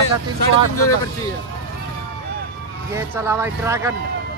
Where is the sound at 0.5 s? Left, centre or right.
Left.